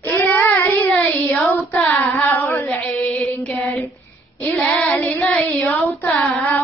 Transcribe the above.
Ilaalinayow taha oo la ceyrin karin, ilaalinayow taha.